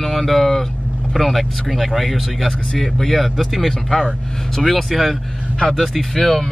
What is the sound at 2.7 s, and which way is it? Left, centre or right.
Speech, centre.